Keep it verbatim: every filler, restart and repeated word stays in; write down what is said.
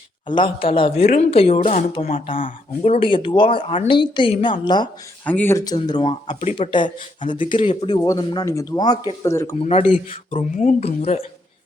அல்லாஹ் தாலா வெறும் கையோடு அனுப்ப மாட்டான். உங்களுடைய துவா அனைத்தையுமே அல்லாஹ் அங்கீகரித்து தந்துடுவான். அப்படிப்பட்ட அந்த திக்ரை எப்படி ஓதணும்னா, நீங்கள் துவா கேட்பதற்கு முன்னாடி ஒரு மூன்று முறை.